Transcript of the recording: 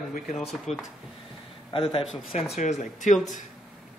And we can also put other types of sensors like tilt.